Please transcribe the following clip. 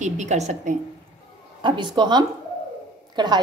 भी कर सकते हैं। अब इसको हम कढ़ाई।